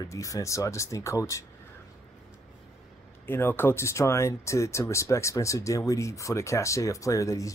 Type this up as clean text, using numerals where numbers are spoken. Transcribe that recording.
Defense. So I just think Coach is trying to respect Spencer Dinwiddie for the cachet of player that he's